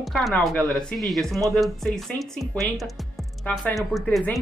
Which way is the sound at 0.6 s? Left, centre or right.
Centre.